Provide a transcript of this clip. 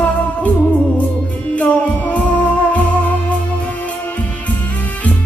งคู่ นอน